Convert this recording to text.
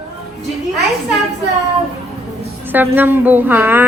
Hi, Sab Sab! Sarap ng buhay.